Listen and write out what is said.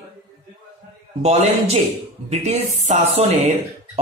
বলেন যে ব্রিটিশ শাসনের